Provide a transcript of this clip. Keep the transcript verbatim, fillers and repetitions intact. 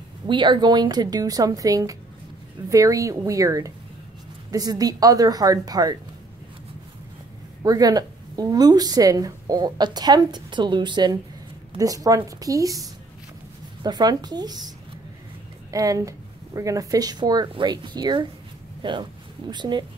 We are going to do something very weird. This is the other hard part. We're gonna loosen, or attempt to loosen, this front piece, the front piece, and we're gonna fish for it right here. Gonna loosen it.